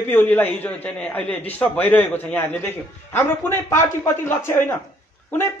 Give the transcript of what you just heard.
KP ओलीलाई हिजो चाहिँ अहिले डिस्टर्ब भइरहेको छ, यहाँहरूले देख्यो। हाम्रो कुनै पार्टीप्रति लक्ष्य होइन, कुनै।